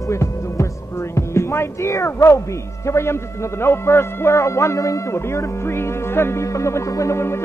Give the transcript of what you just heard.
With the whispering leaves. My dear Robeast, here I am, just another no-fur squirrel wandering through a beard of trees. You send me from the winter window in which